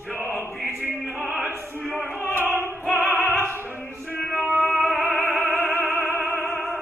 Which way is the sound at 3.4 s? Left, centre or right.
Right.